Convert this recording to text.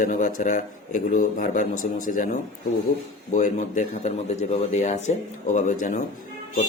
যেন বাচ্চারা এগুলো বারবার মুছে মুছে যেন হুবহু বইয়ের মধ্যে, খাতার মধ্যে যেভাবে দেয়া আছে ওভাবে যেন।